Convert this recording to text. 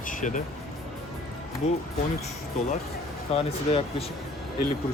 Şişede. Bu 13 dolar. Tanesi de yaklaşık 50 kuruş.